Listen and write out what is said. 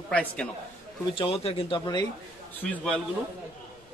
Price কেন? খুবই চমৎকার কিন্তু আপনার এই সুইচ বয়েলগুলো।